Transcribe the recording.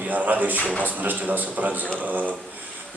Я радий, що у вас нарешті вдався проект.